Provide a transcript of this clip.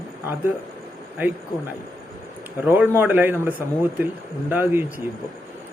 അത് ഐക്കോണായി, റോൾ മോഡലായി നമ്മുടെ സമൂഹത്തിൽ ഉണ്ടാകുകയും ചെയ്യുമ്പോൾ.